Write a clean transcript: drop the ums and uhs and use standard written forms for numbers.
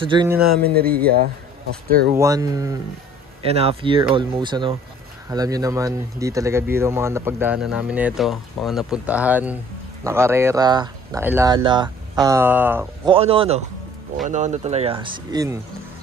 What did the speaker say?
Sa journey namin ni Ria, after 1.5 year almost, ano, alam nyo naman, hindi talaga biro mga napagdaanan namin nito, mga napuntahan, nakarera, nakilala, kung ano-ano talaga, as in.